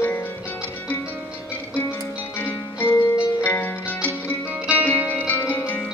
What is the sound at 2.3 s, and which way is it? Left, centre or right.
Music, left.